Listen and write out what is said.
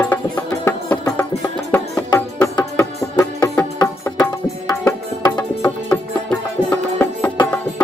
(no speech)